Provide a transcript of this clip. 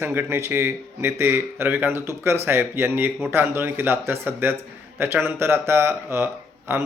संघटनेचे नेते रविकांत तुपकर साहेब यांनी एक मोठं आंदोलन केलं आत्ता सध्याच. त्याच्यानंतर आता.